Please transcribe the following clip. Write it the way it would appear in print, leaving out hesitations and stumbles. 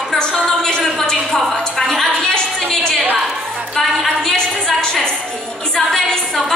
Proszono mnie, żeby podziękować pani Agnieszce Niedziela, pani Agnieszce Zakrzewskiej, Izabeli Soba.